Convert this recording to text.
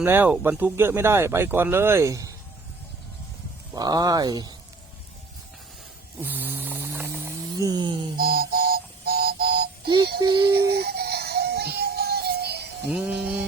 แล้วบรรทุกเยอะไม่ได้ไปก่อนเลย ไป